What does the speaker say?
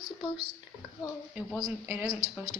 Supposed to go. It isn't supposed to.